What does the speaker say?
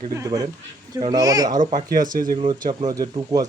কেটে দিতে পারেন। কারণ আমাদের আরও পাখি আছে যেগুলো হচ্ছে আপনার যে টুকু আছে।